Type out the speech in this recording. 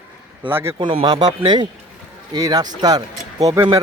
লাগে কোনো মা বাপ নেই। এই রাস্তার কবে।